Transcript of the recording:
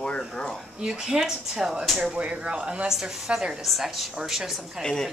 Boy or girl? You can't tell if they're a boy or girl unless they're feathered as such or show some kind of.